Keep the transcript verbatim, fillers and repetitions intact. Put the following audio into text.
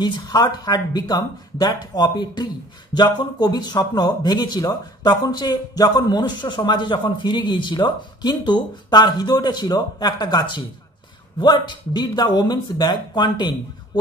His heart had become that of a tree. যখন কবির স্বপ্ন ভেঙেছিল, তখন সে যখন মনুষ্য সমাজে যখন ফিরে গিয়েছিল, কিন্তু তার হৃদয়টা ছিল একটা গাছের। What did the woman's bag contain?